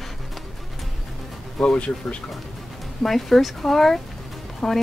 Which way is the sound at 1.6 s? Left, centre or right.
Centre.